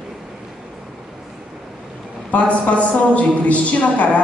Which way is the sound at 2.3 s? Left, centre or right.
Left.